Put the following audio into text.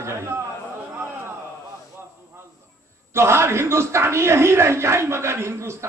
जाई। तोहार हिंदुस्तानी यही रह जाई, मगर हिंदुस्तान।